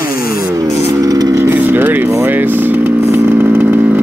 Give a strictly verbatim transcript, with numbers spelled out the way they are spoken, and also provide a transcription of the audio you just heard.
She's dirty, boys.